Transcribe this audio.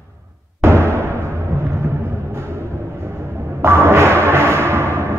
(no speech)